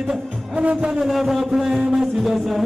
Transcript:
Allontanare le problemi, si.